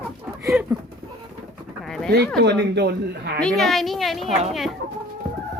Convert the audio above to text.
ตายแล้ว นี่ตัวหนึ่งโดนหายไป นี่ไง แล้ว นี่ไง นี่ไง นี่ไง